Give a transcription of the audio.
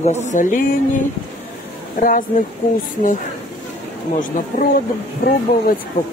Солений разных вкусных. Можно пробовать, покупать.